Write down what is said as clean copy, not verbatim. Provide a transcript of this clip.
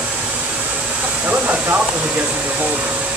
I love how thoughtful he gets into hold them.